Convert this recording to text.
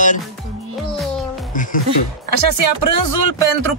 Așa se ia prânzul pentru